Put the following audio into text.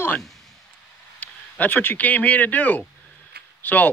That's what you came here to do. So